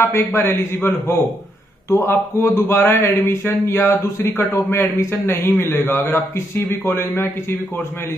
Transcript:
आप एक बार एलिजिबल हो तो आपको दोबारा एडमिशन या दूसरी कट ऑफ में एडमिशन नहीं मिलेगा। अगर आप किसी भी कॉलेज में किसी भी कोर्स में।